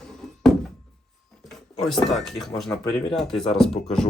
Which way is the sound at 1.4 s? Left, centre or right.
Centre.